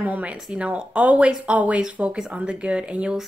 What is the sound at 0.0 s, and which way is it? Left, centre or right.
A woman's voice, right.